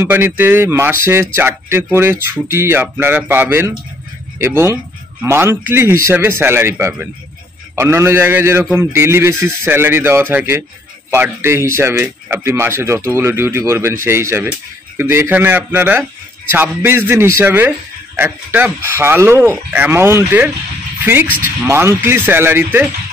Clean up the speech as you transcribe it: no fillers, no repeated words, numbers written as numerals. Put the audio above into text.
কোম্পানিতে মাসে 4টে করে ছুটি আপনারা পাবেন এবং মান্থলি হিসাবে স্যালারি পাবেন। অন্যান্য জায়গায় যেরকম daily basis salary দেওয়া থাকে পার ডে হিসাবে, আপনি মাসে যতগুলো ডিউটি করবেন সেই হিসাবে, কিন্তু এখানে আপনারা 26 দিন হিসাবে একটা ভালো অ্যামাউন্টের ফিক্সড মান্থলি স্যালারিতে।